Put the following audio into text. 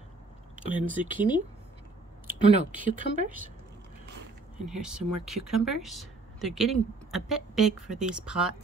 And zucchini. Oh no, cucumbers. And here's some more cucumbers. They're getting a bit big for these pots.